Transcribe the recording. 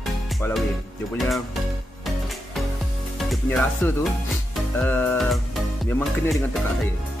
Walau dia punya rasa tu memang kena dengan tekak saya.